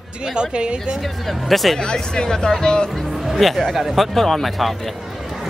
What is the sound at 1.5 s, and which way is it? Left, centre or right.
Speech, centre.